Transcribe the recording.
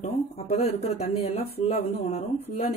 அப்போ தான் இருக்கிற தண்ணியெல்லாம் ஃபுல்லாக வந்து உணரும். ஃபுல்லாக.